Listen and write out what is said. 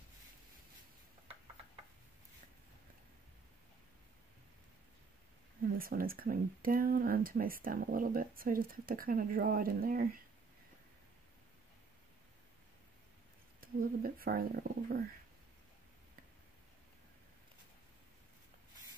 And this one is coming down onto my stem a little bit, so I just have to kind of draw it in there. A little bit farther over.